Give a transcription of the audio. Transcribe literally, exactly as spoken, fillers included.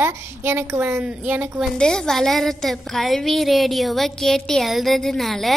எனக்கு வந் எனக்கு வந்து வளர கல்வி ரேடியோவை கேட்டு எழுதுறதுனால.